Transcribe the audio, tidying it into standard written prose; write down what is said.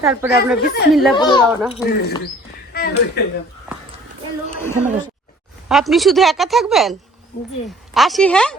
তারপরে আমরা বিসমিল্লাহ বলে রওনা হই। আপনি শুধু একা থাকবেন? আসি, হ্যাঁ।